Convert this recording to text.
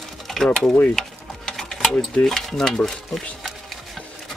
Proper way with the numbers. Oops.